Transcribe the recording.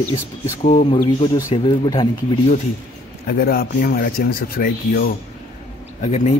इसको मुर्गी को जो सेवे पे बैठाने की वीडियो थी, अगर आपने हमारा चैनल सब्सक्राइब किया हो, अगर नहीं।